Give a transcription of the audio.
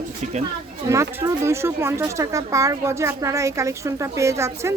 Chicken. মাত্র 250 টাকা পার গজে আপনারা এই কালেকশনটা পেয়ে যাচ্ছেন।